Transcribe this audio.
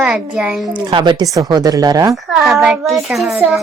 అధ్యాయము. కాబట్టి సహోదరులారా, కాబట్టి.